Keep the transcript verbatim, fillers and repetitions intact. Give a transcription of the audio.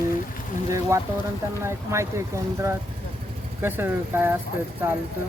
म्हणजे वातावरण त्यांना एक माहिती आहे केंद्रात कसं काय असतं, चालतं.